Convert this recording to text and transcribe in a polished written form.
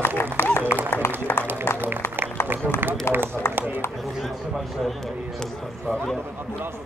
Koszulki białe z napisem Ruszyć, trzymaj się, jak większość z Państwa wie.